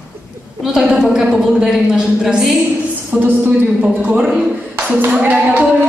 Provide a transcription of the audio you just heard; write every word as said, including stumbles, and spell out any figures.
Ну тогда пока поблагодарим наших друзей, фотостудию «Попкорн», собственно говоря, которые